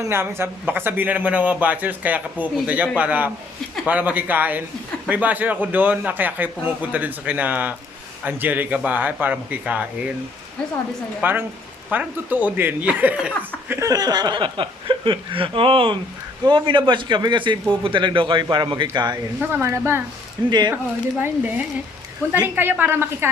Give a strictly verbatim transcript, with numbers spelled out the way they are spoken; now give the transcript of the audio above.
Namin, sab- baka sabihin na naman ng mga bashers, kaya ka pupunta dyan para para makikain. May basher ako doon, ah, kaya kayo pumupunta doon sa kina Angelica Bahay para makikain. Ano sabi sa'yo? Parang parang totoo din, yes. um, kung binabash kami kasi pupunta lang daw kami para makikain. Masama na ba? Hindi. Oo, di ba? Hindi. Punta rin kayo para makikain.